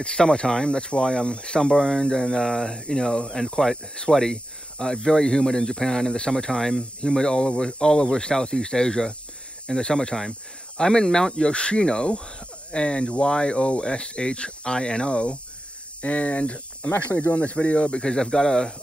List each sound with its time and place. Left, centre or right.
0.0 s speech: left
16.9 s speech: left
17.4 s speech: left; by 18.7 s centre